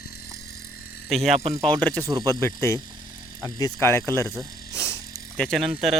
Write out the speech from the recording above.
तर हे आपण पावडरच्या स्वरूपात भेटते, अगदीच काळ्या कलरचं. त्याच्यानंतर.